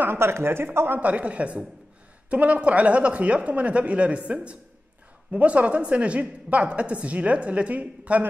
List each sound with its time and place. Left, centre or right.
0.0 s speech: right
1.0 s speech: right